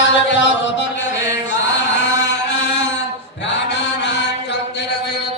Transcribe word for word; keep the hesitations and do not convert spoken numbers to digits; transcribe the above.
స్వాహా. ప్రాణానాం.